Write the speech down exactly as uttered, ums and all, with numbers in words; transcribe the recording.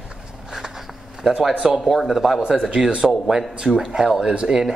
That's why it's so important that the Bible says that Jesus' soul went to hell, is in